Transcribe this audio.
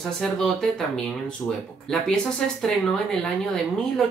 Sacerdote también en su época. La pieza se estrenó en el año de